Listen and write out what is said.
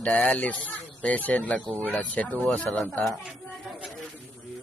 Dialysis పేషెంట్లకు కూడా చెట్టు పోస్తారంట.